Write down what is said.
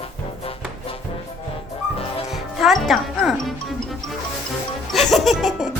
다 왔죠? 응.